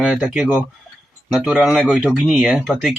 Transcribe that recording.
takiego naturalnego i to gnije. Patyki.